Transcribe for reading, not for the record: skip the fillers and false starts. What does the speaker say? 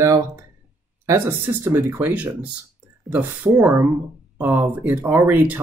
Now, as a system of equations, the form of it already